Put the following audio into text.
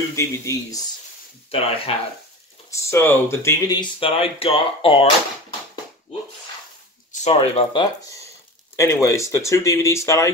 DVDs that I had. So, the DVDs that I got are... Whoops. Sorry about that. Anyways, the two DVDs that I